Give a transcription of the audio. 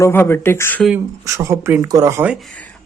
ভালোভাবে টেকসই সহ প্রিন্ট করা হয়।